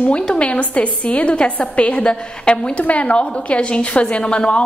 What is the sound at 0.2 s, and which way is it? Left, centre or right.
Speech, left.